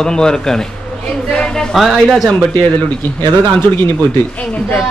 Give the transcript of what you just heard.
പോരക്കാണ്. അതിലാ ചെമ്പട്ടി ഏതെങ്കിലും കുടിക്കും, ഏതോ കാണിച്ചു കൊടുക്കി ഇനി പോയിട്ട്.